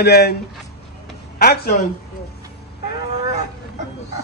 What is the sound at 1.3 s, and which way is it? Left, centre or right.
Speech, left.